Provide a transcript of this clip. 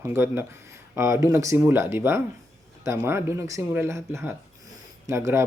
Hanggat na doon nagsimula, di ba? Tama, doon nagsimula lahat-lahat. Nagrab.